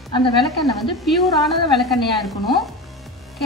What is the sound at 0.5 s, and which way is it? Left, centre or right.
A woman's voice, centre.